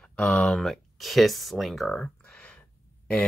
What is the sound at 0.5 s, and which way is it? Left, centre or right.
Speech, centre.